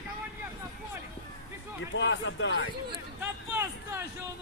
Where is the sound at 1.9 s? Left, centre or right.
Left.